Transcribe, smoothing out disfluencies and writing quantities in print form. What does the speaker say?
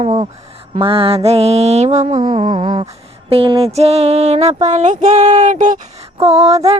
మా దైవము. పిలిచేన పలికేటి కోదండ.